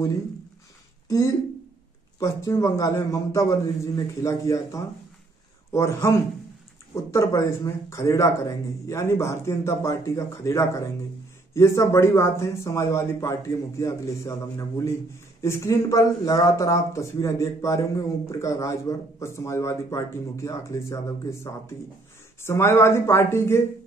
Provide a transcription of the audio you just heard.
बोली कि पश्चिम बंगाल में ममता बनर्जी ने खेला किया था और हम उत्तर प्रदेश में खदेड़ा करेंगे, यानी भारतीय जनता पार्टी का खदेड़ा करेंगे। ये सब बड़ी बात है, समाजवादी पार्टी के मुखिया अखिलेश यादव ने बोली। स्क्रीन पर लगातार आप तस्वीरें देख पा रहे होंगे ओम प्रकाश राजभर और समाजवादी पार्टी मुखिया अखिलेश यादव के साथ ही समाजवादी पार्टी के।